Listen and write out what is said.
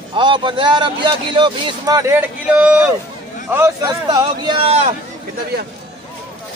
आओ 15 रुपया किलो, 20 में 1.5 किलो और सस्ता हो गया। कितना भैया?